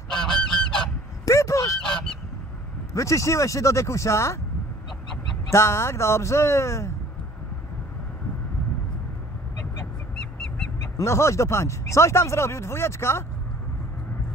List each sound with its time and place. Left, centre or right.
0.2 s goose: centre
1.2 s honk: left
2.9 s speech: left
5.5 s speech: left
11.0 s speech: left